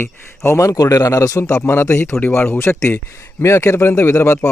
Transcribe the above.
हवामान कोरडे राहणार असून तापमानातही थोडी वाढ होऊ शकते. मे अखेरपर्यंत विदर्भात.